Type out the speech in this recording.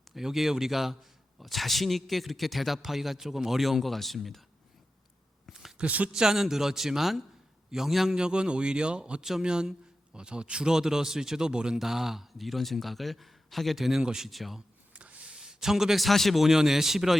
여기에 우리가 자신 있게 그렇게 대답하기가 조금 어려운 것 같습니다. 그 숫자는 늘었지만 영향력은 오히려 어쩌면 더 줄어들었을지도 모른다, 이런 생각을 하게 되는 것이죠. 1945년에 11월